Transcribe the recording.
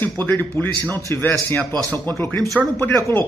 Poder de polícia e não tivessem atuação contra o crime, o senhor não poderia colocar.